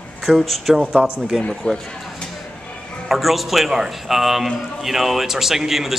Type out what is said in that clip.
Coach, general thoughts on the game real quick. Our girls played hard. You know, it's our second game of the